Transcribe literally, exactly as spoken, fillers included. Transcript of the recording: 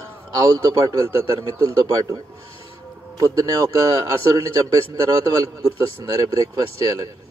ఆవులతో పాటు వెళ్తారు తన మిత్రులతో పాటు. పొద్దున్నే ఒక అసురుని చంపేసిన తర్వాత వాళ్ళకి గుర్తొస్తుంది, అరే బ్రేక్ఫాస్ట్ చేయాలని.